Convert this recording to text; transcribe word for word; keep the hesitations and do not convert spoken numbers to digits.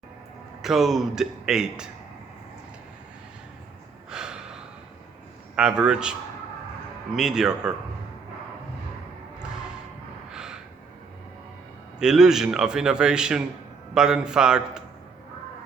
Code eight. Average, mediocre. Illusion of innovation, but in fact,